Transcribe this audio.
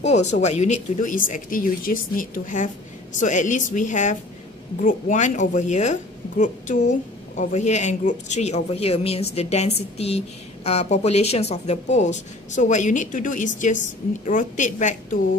Pole. So what you need to do is actually you just need to have, so at least we have group 1 over here, group 2 over here, and group 3 over here, means the density populations of the poles. So what you need to do is just rotate back to